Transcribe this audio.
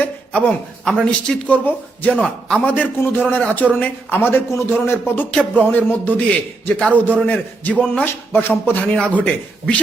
এবং আমরা নিশ্চিত করব যেন আমাদের কোনো ধরনের আচরণে, আমাদের কোনো ধরনের পদক্ষেপ গ্রহণের মধ্য দিয়ে যে কারো ধরনের জীবননাশ বা সম্পদহানি না ঘটে।